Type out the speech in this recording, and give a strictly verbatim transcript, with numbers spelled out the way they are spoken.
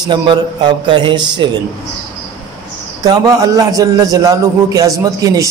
Number आपका है seven. काबा अल्लाह जल्ल जलालुहू की अज़मत की।